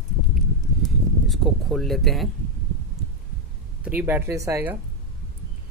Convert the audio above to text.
इसको खोल लेते हैं। 3 बैटरीज आएगा।